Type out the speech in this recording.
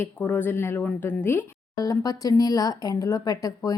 ఎక్కువ రోజులు నిల్వ ఉంటుంది. అల్లం పచ్చడిని ఇలా ఎండలో పెట్టకపోయినా.